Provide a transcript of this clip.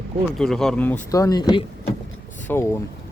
Також в дуже гарному стані і салон.